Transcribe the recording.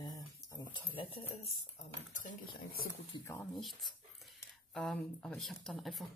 Toilette ist, trinke ich eigentlich so gut wie gar nichts. Aber ich habe dann einfach